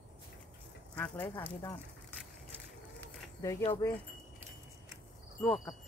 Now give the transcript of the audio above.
หักเลยค่ะพี่น้อง เดี๋ยวเอาไปลวกกับ